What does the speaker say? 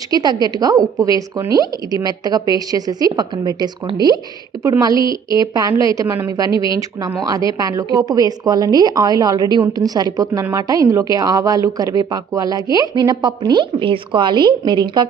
రుచికి తగ్గట్టుగా ఉప్పు వేసుకొని ఇది మెత్తగా పేస్ట్ చేసేసి పక్కన పెట్టేసుకోండి. ఇప్పుడు మళ్ళీ ఏ ప్యాన్లో అయితే మనం ఇవన్నీ వేయించుకున్నామో అదే ప్యాన్లోకి పోపు వేసుకోవాలండి. ఆయిల్ ఆల్రెడీ ఉంటుంది, సరిపోతుంది అనమాట. ఇందులోకి ఆవాలు, కరివేపాకు అలాగే మినపప్పుని వేసుకోవాలి. మీరు ఇంకా